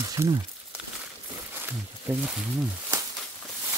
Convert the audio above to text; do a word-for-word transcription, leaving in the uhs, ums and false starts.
Sao nào? Cái nó.